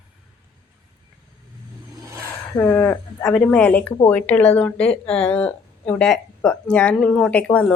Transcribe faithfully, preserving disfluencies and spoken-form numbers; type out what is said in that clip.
അവർ മേലേക്ക് പോയിട്ടുള്ളത് കൊണ്ട് ഇവിടെ ഇപ്പോൾ ഞാൻ ഇങ്ങോട്ടേക്ക് വന്നു.